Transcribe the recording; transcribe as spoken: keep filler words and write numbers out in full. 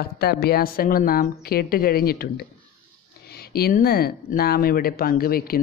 ഭക്താഭ്യാസങ്ങളും നാം കേട്ടുകഴിഞ്ഞിട്ടുണ്ട്. ഇന്ന് നാം ഇവിടെ പങ്കുവെക്കുന്ന